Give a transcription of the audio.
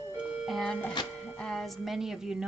And as many of you know,